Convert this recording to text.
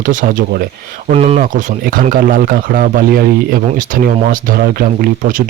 সাহায্য করে। অন্যান্য আকর্ষণ: এখানকার লাল কাঁকড়া, বালিয়াড়ি এবং স্থানীয় মাছ ধরার গ্রামগুলি পর্যটক।